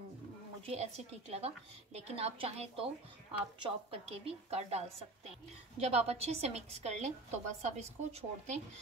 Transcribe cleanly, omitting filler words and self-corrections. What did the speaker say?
मुझे ऐसे ठीक लगा, लेकिन आप चाहें तो आप चॉप करके भी कर डाल सकते हैं। जब आप अच्छे से मिक्स कर लें तो बस अब इसको छोड़ दें।